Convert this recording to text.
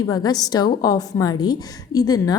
ಇವಾಗ stove off ಮಾಡಿ ಇದನ್ನು.